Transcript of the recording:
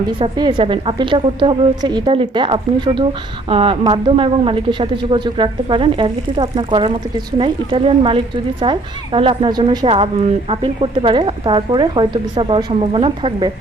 Visa পেয়ে যাবেন। আপিলটা করতে হবে হচ্ছে ইটালিতে। আপনি শুধু মাধ্যম এবং মালিকের সাথে যোগাযোগ রাখতে পারেন, এর ব্যতীত আপনার করার মতো কিছু নেই। ইটালিয়ান মালিক যদি চায় তাহলে আপনার জন্য সে আপিল করতে পারে, তারপরে হয়তো ভিসা পাওয়ার সম্ভাবনা থাকবে।